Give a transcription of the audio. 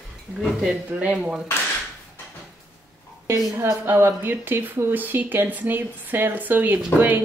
Grated lemon. Here we have our beautiful chicken schnitzel. So we're going